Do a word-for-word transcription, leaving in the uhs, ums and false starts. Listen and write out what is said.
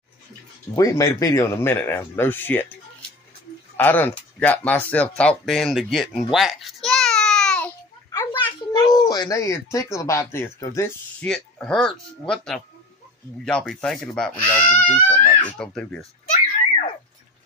We ain't made a video in a minute now. No shit. I done got myself talked into getting waxed. Yay! I'm waxing my... Ooh, and they is tickled about this because this shit hurts. What the y'all be thinking about when y'all want to do something like this? Don't do this.